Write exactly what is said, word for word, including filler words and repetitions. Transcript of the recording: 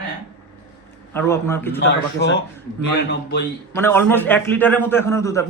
আরো আপনার কিছু টাকা বাকি আছে। বিরানব্বই। মানে অলমোস্ট এক লিটারের মতো এখনো দুধ আপনি।